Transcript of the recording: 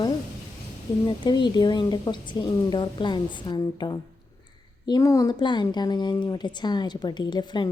ഇന്നത്തെ വീഡിയോ എന്റെ കുറച്ച് ഇൻഡോർ പ്ലാന്റ്സ് ആണ് കേട്ടോ. ഈ മൂന്ന് പ്ലാന്റാണ് ഞാൻ ഇവിടെ ചാരുപടിയിൽ.